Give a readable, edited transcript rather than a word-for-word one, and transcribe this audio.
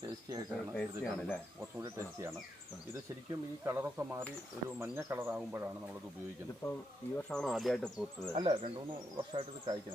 Tasty ആയിട്ടാണ് ഇത് കാണുന്നത്. കുറച്ചുകൂടി ടേസ്റ്റിയാണ് ഇത്. ശരിക്കും ഈ കളറൊക്കെ മാറി ഒരു മഞ്ഞ കളറാകുമ്പോഴാണ് നമ്മളത് ഉപയോഗിക്കുന്നത്. ഇതിപ്പം ഈ വർഷമാണോ ആദ്യമായിട്ട് പൂത്തത്? അല്ല, 2-3 വർഷമായിട്ട് ഇത് കായ്ക്കുന്നത്.